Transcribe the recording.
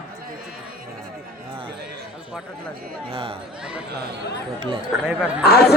కొట్టలే.